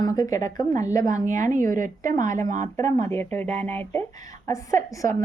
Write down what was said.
നമുക്ക് കിടക്കും. നല്ല ഭംഗിയാണ്. ഈ ഒരു ഒറ്റ മാല മാത്രം മതി കേട്ടോ ഇടാനായിട്ട്. അസൽ സ്വർണ്ണ.